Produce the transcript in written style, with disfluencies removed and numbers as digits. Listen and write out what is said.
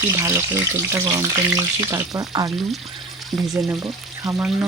ভালো করে তেলটা গরম করে নিয়েছি। তারপর আলু ভেজে নেব। সামান্য।